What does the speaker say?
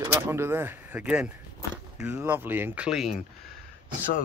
Get that under there again, lovely and clean, so